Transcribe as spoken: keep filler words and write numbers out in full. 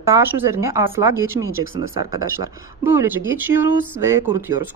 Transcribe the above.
Taş üzerine asla geçmeyeceksiniz arkadaşlar. Böylece geçiyoruz ve kurutuyoruz.